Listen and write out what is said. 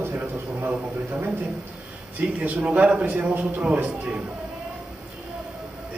Se había transformado completamente. ¿Sí? En su lugar apreciamos otro.